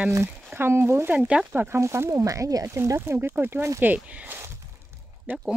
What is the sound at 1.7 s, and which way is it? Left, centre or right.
Speech, right.